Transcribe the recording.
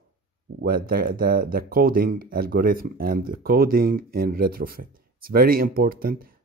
the coding algorithm and the coding in Retrofit. It's very important.